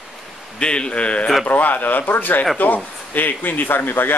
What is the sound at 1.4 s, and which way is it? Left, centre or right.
A man's voice, left.